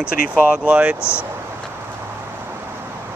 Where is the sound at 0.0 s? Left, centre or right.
Right.